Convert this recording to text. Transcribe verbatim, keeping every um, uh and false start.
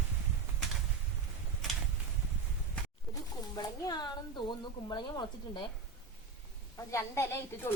ഇത് കുമ്പളങ്ങയാണെന്ന് തോന്നുന്നു. കുമ്പളങ്ങ മുളച്ചിട്ടുണ്ടേ. അത് രണ്ടില ഇട്ടിട്ടുള്ളൂ.